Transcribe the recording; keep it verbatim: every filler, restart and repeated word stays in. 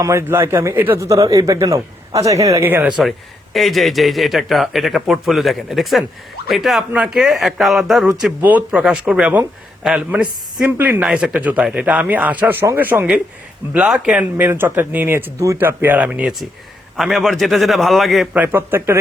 আমার লাইক আমি এটা জুতাটা, এই ব্যাগটা নাও। আচ্ছা, এখানে রাখ, এখানে, সরি। এই যে এই যে এই যে এটা একটা এটা একটা পোর্টফোলিও দেখেন, দেখছেন? এটা আপনাকে একটা আলাদা রুচি বোধ প্রকাশ করবে এবং আহ, মানে সিম্পলি নাইস একটা জুতা এটা। এটা আমি আসার সঙ্গে সঙ্গেই black and maroon chocolate নিয়ে নিয়েছি, দুইটা পেয়ার আমি নিয়েছি। আমি আবার যেটা যেটা ভালো লাগে প্রায় প্রত্যেকটা।